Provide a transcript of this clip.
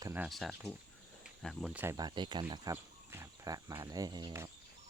ทนาสาธุ บุญใส่บาตรด้วยกันนะครับพระมาแล้ว